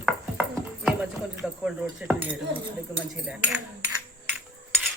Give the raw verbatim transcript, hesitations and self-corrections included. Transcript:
ఈ మధ్య కొంచెం తక్కువ రోడ్ చట్నీ చేయడం, ఆరోగ్యం మంచిగా లేక.